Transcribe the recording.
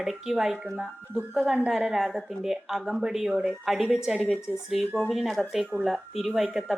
അടക്കി വായിക്കുന്ന ദുഃഖകണ്ഠാര രാഗത്തിന്റെ അകമ്പടിയോടെ അടിവെച്ചടിവെച്ച് ശ്രീകോവിലിനകത്തേക്കുള്ള തിരുവൈക്കത്തപ്പ.